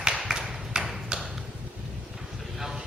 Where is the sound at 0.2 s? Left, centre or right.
Centre.